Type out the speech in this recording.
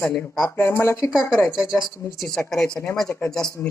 मसाले हो का, आपल्याला मला फिका करायचा, जास्त मिरचीचा करायचा नाही, माझ्याकडे जास्त.